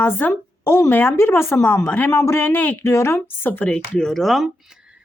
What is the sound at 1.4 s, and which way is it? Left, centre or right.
Speech, left.